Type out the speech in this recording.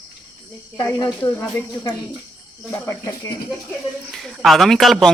তাই হয়তো ওইভাবে একটুখানি ব্যাপারটাকে। আগামীকাল।